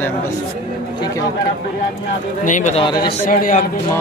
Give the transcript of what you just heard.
हैं बस, ठीक है, ओके। नहीं बता रहे जी, साढ़े आप।